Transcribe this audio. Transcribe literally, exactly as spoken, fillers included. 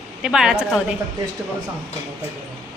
ते बाळाचं खाऊ दे. टेस्ट करून सांगतो मग काय.